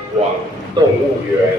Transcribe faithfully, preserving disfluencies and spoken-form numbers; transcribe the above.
往动物园。